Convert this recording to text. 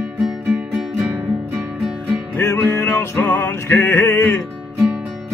Nibbling on sponge cake.